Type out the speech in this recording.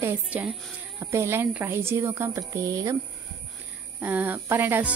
ടേസ്റ്റാണ്. അപ്പോൾ എല്ലാം ട്രൈ ചെയ്ത് നോക്കാൻ പ്രത്യേകം പറയേണ്ട ആവശ്യം.